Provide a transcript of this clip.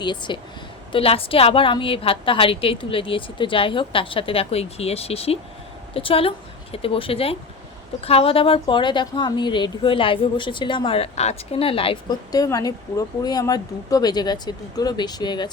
দিয়েছে। তো লাস্টে আবার আমি এই ভাতটা হাঁড়িতেই তুলে দিয়েছি। তো যাই হোক, তার সাথে দেখো এই ঘিয়ের শিশি। তো চলো খেতে বসে যাই। তো খাওয়া দাওয়ার পরে দেখো আমি রেডি হয়ে লাইভে বসেছিলাম। আর আজকে না লাইভ করতে মানে পুরোপুরি আমার 2টো বেজে গেছে, 2টোরও বেশি হয়ে গেছে।